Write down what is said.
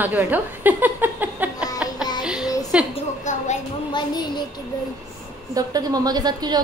आके बैठो। धोखा हुआ है, मम्मा नहीं लेके गई। डॉक्टर की मम्मा के साथ क्यों जाओ?